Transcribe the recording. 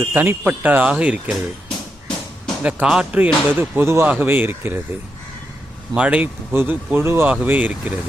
தனிப்பட்டதாக இருக்கிறது. இந்த காற்று என்பது பொதுவாகவே இருக்கிறது. மழை பொதுவாகவே இருக்கிறது.